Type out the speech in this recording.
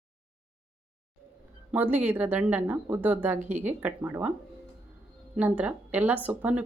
ಮೊದಲಿಗೆ ಇದರ ದಂಡನ್ನು ಉದ್ದ ಉದ್ದಾಗಿ ಹೀಗೆ ಕಟ್ ಮಾಡುವ. ನಂತರ ಎಲ್ಲ ಸೊಪ್ಪನ್ನು.